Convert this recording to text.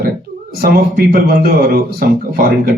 Some of people ಬಂದು ಅವರು some foreign.